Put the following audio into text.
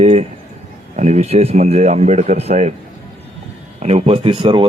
आणि विशेष म्हणजे आंबेडकर साहेब आणि उपस्थित सर्व.